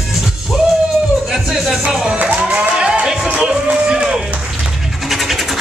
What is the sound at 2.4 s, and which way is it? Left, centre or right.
Music, centre.